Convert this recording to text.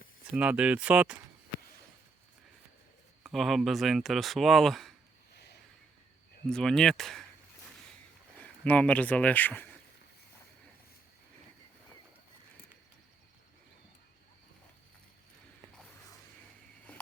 Ціна 900. Кого би заінтересувало, дзвоніть. Номер залишу.